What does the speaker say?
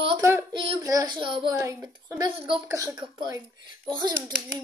כפיים לשמיים. אתם יכולים לעשות גם ככה כפיים. לא חשוב, אתם.